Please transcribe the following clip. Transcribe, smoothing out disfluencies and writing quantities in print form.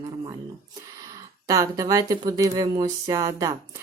Нормально. Так, давайте подивимося. Да.